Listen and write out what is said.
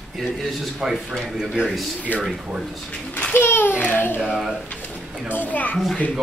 It is just quite frankly a very scary court decision. And, you know, who can go